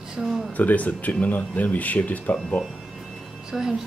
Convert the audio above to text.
So there's a treatment, then we shave this part bald. So.